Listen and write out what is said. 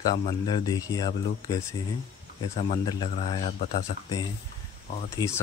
का मंदिर देखिए आप लोग कैसे हैं, कैसा मंदिर लग रहा है आप बता सकते हैं। बहुत ही।